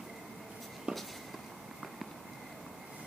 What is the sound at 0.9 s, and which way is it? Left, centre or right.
Writing, right.